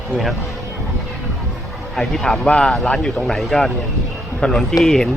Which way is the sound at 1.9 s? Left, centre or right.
Centre.